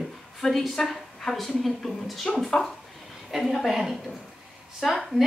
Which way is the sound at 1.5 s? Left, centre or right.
Centre.